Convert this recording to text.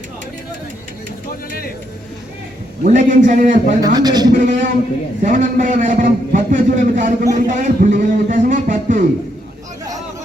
முல்லை Kings அணியினர் 14 வெற்றி புள்ளிகளையும் செவன் நண்பர்கள் மேலப்புறம் 10 வெற்றி புள்ளிகளை பெற்று ஆடிக்கொண்டிருக்கிறார்கள். புள்ளிகள் வித்தியாசமா 10.